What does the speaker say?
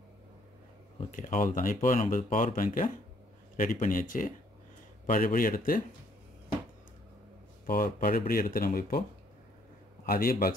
Okay, அவ்வளோதான். இப்போ நம்ம பவர் பேங்க்கை ரெடி பண்ணியாச்சு. பழையபடி எடுத்து நம்ம இப்போது அதே பாக்ஸ்.